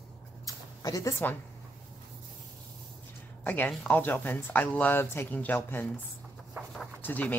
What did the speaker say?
I did this one. Again, all gel pens. I love taking gel pens to do